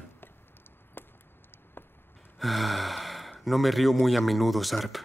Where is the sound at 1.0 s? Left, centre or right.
Left.